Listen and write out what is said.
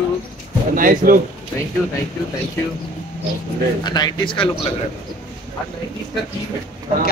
Nice look. Thank you, thank you, thank you. 90s का look लग रहा है। 90s का थीम है।